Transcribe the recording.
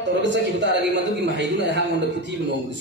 ꯇꯧꯔꯒ ꯆꯠꯈꯤꯕ ꯇꯥꯔꯒꯗꯤ ꯃꯗꯨꯒꯤ ꯃꯍꯩꯗꯨꯅ ꯑꯩꯍꯥꯛꯉꯣꯟꯗ ꯈꯨꯊꯤꯕ ꯅꯣꯡꯃꯗꯤ।